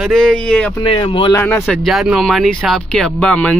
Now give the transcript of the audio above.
अरे ये अपने मौलाना सज्जाद नोमानी साहब के अब्बा।